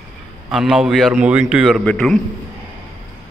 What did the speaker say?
And now we are moving to your bedroom.